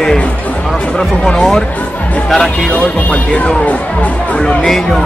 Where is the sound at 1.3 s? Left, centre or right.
Centre.